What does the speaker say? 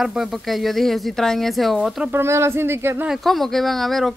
Pues porque yo dije si traen ese otro, pero me dio la Cindy que no sé cómo que iban a ver o